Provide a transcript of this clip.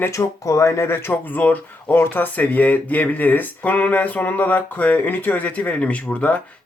Ne çok kolay ne de çok zor, orta seviye diyebiliriz. Konunun en sonunda da ünite özeti verilmiş burada.